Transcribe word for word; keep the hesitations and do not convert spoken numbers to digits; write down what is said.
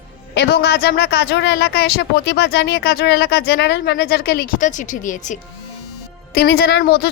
এবং আজ আমরা কাজোর এলাকায় এসে প্রতিবাদ জানিয়ে কাজোর এলাকার জেনারেল ম্যানেজারকে লিখিত চিঠি দিয়েছি। তিনি জানান, মধু।